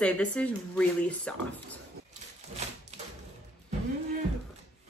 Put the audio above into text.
So this is really soft.